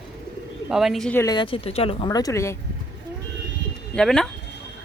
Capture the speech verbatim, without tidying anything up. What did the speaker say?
বাবা নিচে চলে গেছে তো, চলো আমরাও চলে যাই। যাবে না?